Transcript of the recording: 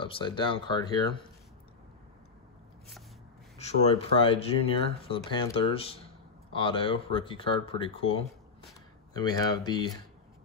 Upside down card here. Troy Pride Jr. for the Panthers. Auto, rookie card, pretty cool. Then we have the